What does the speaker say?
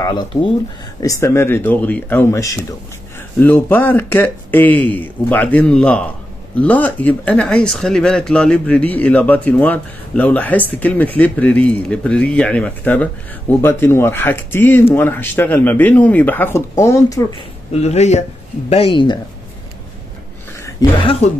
على طول، استمر دغري أو مشي دغري. Le parc est وبعدين la، يبقى أنا عايز، خلي بالك، la librairie et la patinoire. لو لاحظت كلمة librairie، librairie يعني مكتبه، و patinoire حاجتين وأنا هشتغل ما بينهم، يبقى هاخد entre اللي هي بين، يبقى هاخد.